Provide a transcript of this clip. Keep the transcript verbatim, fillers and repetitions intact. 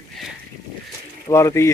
A lot of these.